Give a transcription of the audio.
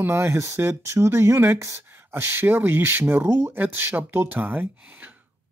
Has said to the eunuchs, Asher yishmeru et shabtotai.